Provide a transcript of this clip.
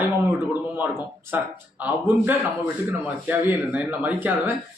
மாமா வீட்டு குடும்பமாக இருக்கும். சார், அவங்க நம்ம வீட்டுக்கு நம்ம தேவையே இல்லை. என்ன மதிக்காதவன்.